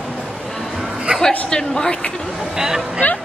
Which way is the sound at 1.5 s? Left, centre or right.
Centre.